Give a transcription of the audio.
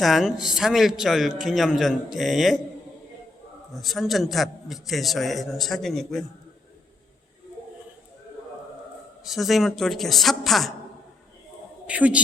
3.1절 기념전 때의 선전탑 밑에서의 이런 사진이고요. 선생님은 또 이렇게 사파 표지.